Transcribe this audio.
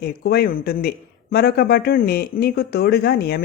ఎక్కువై ఉంటుంది. మరొక భటుణ్ణి నీకు తోడుగా నియమి.